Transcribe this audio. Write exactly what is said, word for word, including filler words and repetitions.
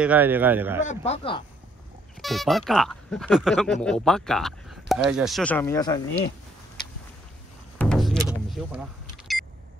でかいでかいでかい。うわ、バカ。おバカ。もうおバカ。はい、じゃあ視聴者の皆さんにすげえとこ見せようかな。